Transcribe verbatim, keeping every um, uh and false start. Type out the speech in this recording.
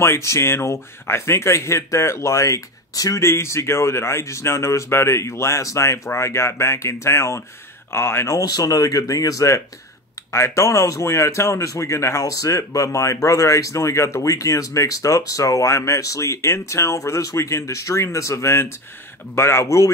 My channel. I think I hit that like two days ago that I just now noticed about it last night before I got back in town. Uh, and also another good thing is that I thought I was going out of town this weekend to house sit, but my brother accidentally got the weekends mixed up, so I'm actually in town for this weekend to stream this event. But I will be